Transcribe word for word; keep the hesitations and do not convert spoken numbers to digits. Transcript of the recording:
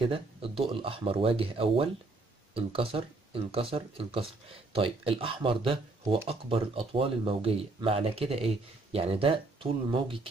كده الضوء الأحمر واجه أول، انكسر انكسر انكسر. طيب الأحمر ده هو أكبر الأطوال الموجية، معنى كده إيه؟ يعني ده طول الموجي.